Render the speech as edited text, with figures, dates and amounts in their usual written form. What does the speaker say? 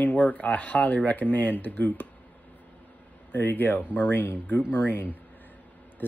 Work, I highly recommend the Goop. There you go, Marine, Goop Marine.